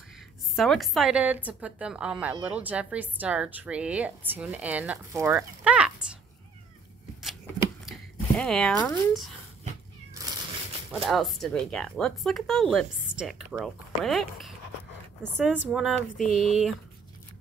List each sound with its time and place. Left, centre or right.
0.6 s a woman's voice: centre
8.4 s a woman's voice: centre
10.9 s a woman's voice: centre